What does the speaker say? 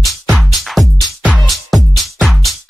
(no speech)